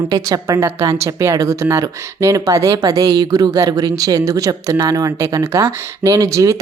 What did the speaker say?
ఉంటే చెప్పండి అక్క అని చెప్పి అడుగుతున్నారు. నేను పదే పదే ఈ గురువు గారి గురించి ఎందుకు చెప్తున్నాను అంటే కనుక, నేను జీవిత